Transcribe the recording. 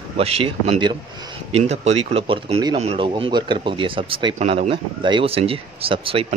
வஷ்ய மந்திரம். இந்த பகுதிக்குள்ளே போகிறதுக்கு முன்னாடி நம்மளோட ஓம் கோரக்கர் பகுதியை சப்ஸ்கிரைப் பண்ணாதவங்க தயவு செஞ்சு சப்ஸ்கிரைப்.